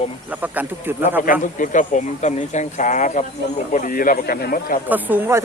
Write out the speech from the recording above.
รับประกันทุกจุด รับประกันทุกจุดครับผมตำหนี้แข้งขาครับมดลูกบดีรับประกันให้หมดครับผม ก็สูงร้อย